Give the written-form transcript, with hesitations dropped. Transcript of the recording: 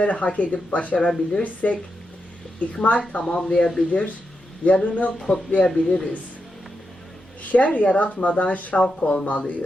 Hak edip başarabilirsek, ikmal tamamlayabilir, yarını kodlayabiliriz. Şer yaratmadan şavk olmalıyız.